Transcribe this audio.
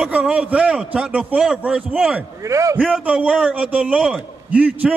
Book of Hosea, chapter 4, verse 1. Hear the word of the Lord, ye children.